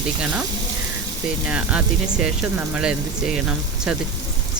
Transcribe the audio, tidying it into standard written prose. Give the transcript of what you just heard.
ശ്രദ്ധിക്കണം. പിന്നെ അതിന് ശേഷം നമ്മൾ എന്ത് ചെയ്യണം?